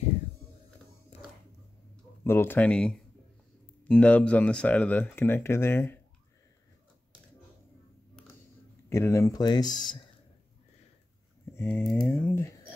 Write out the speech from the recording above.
Little tiny nubs on the side of the connector there. Get it in place. And